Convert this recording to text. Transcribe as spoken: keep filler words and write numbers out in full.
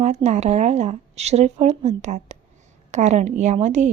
नारळाला श्रीफळ म्हणतात, कारण यामध्ये.